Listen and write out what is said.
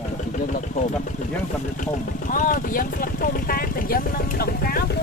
ត្រយឹងស្លឹកធំ ត្រយឹងស្លឹកធំ អូត្រយឹងស្លឹកធំតែត្រយឹងនិងដង្កោ។